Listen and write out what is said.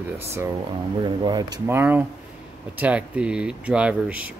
This. So we're going to go ahead tomorrow, attack the driver's